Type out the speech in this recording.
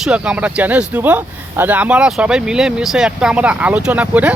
আমরা চ্যালেঞ্জ দেবো। আর আমরা সবাই মিলে মিশে একটা আমরা আলোচনা করে।